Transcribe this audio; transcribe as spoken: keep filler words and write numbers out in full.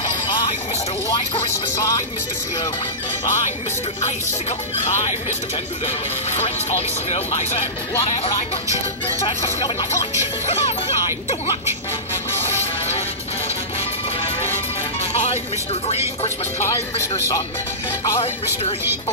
I'm Mister White Christmas, I'm Mister Snow, I'm Mister Icicle, I'm Mister Ten Below. Friends call me Snow Miser, whatever I touch turns to snow in my clutch. I'm too much. I'm Mister Green Christmas, I'm Mister Sun, I'm Mister Heat.